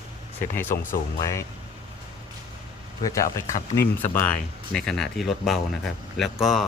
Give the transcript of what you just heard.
เซตให้ทรงสูงไว้ เพื่อจะเอาไปขับนิ่มสบายในขณะที่รถเบานะครับ แล้วก็